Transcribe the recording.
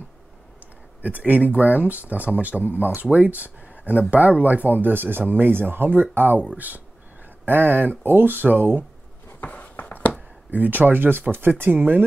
It's 80 grams. That's how much the mouse weighs. And the battery life on this is amazing, 100 hours. And also, if you charge this for 15 minutes,